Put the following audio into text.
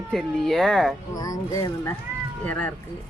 தெரியலையே. அங்கே இருந்தா இறா இருக்குது.